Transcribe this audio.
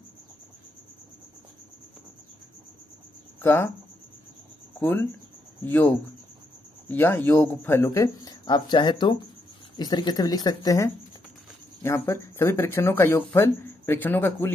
का कुल योग या योगफल। ओके, आप चाहे तो इस तरीके से भी लिख सकते हैं। यहाँ पर सभी प्रेक्षणों का योगफल, प्रेक्षणों का कुल।